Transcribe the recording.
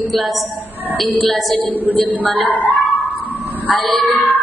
Class 8 in Project Mala. I live in.